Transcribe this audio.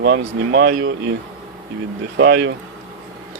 Вам знімаю і віддихаю.